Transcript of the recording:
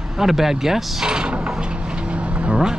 Not a bad guess. All right,